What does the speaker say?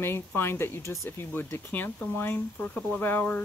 May find that you just, if you would decant the wine for a couple of hours.